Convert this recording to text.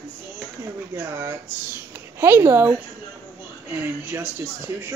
Here we got Halo. An Injustice 2 shirt.